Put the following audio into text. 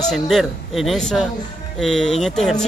Trascender en este ejercicio.